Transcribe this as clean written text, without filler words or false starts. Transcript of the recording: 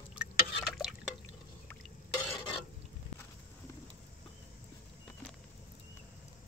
(no speech)